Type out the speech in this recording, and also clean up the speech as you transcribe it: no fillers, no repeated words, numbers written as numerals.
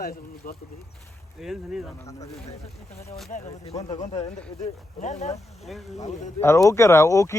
আর ও কেরা? ও কি?